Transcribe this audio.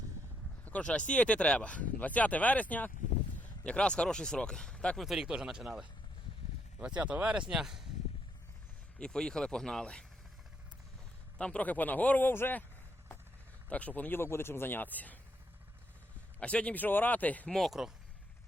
Коротше, а сіяти треба. 20 вересня, якраз хороші сроки. Так ми торік теж починали. 20 вересня і поїхали, погнали. Там трохи понагорував вже, так що в понеділок буде чим зайнятися. А сьогодні пішов орати, мокро.